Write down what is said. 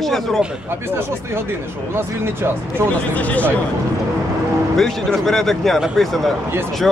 Ще зробите? А після шостої години що? У нас вільний час. Що у нас не випускають? Вивчіть розпорядок дня, написано, що